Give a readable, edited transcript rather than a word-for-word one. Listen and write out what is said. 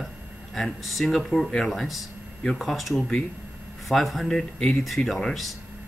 and Singapore Airlines, your cost will be $583.